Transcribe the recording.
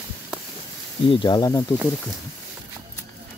Iya, jalanan tutur ke.